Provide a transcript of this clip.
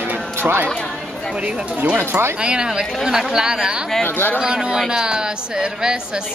Try it. What do you have? You want to try? I'm gonna have una clara, con una cerveza.